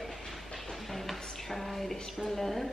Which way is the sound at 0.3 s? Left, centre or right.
Centre.